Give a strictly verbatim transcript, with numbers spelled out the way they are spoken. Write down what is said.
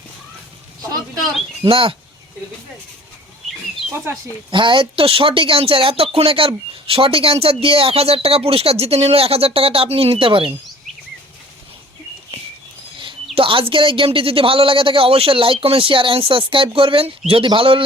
সত্তর। না। পঁচাশি। হ্যাঁ, এর তো সঠিক অ্যান্সার। এতক্ষণেকার সঠিক অ্যান্সার দিয়ে এক হাজার টাকা পুরস্কার জিতে নিল। এক হাজার টাকাটা আপনি নিতে পারেন। তো আজকের এই গেমটি যদি ভালো লাগে থাকে, অবশ্যই like, comment, share and subscribe করবেন। যদি ভালো।